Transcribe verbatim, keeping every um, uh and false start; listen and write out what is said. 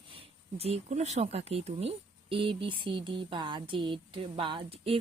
যে কোনো সংখ্যাকেই তুমি A B C D বা জেড বা এ।